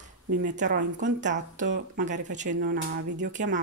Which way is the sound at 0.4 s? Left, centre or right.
Right.